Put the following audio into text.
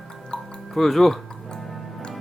보여줘.